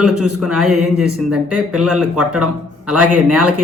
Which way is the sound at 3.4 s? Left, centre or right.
Right.